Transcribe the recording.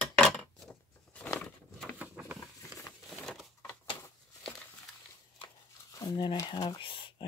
And then I have